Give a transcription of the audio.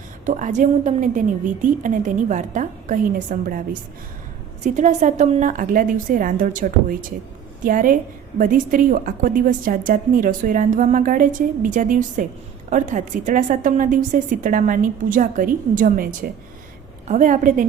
તો આજે હું તમને તેની વિધિ અને તેની વાર્તા કહીને સંભળાવીશ. શીતળા સાતમના આગલા દિવસે રાંધણછઠ હોય છે, ત્યારે બધી સ્ત્રીઓ આખો દિવસ જાત જાતની રસોઈ રાંધવામાં ગાળે છે. બીજા દિવસે અર્થાત શીતળા સાતમના દિવસે શીતળામાની પૂજા કરી જમે છે. હવે આપણે તેની